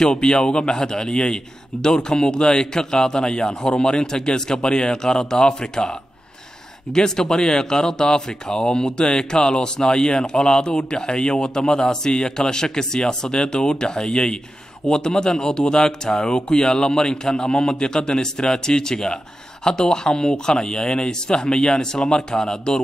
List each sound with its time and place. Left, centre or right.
0.1 s speech: left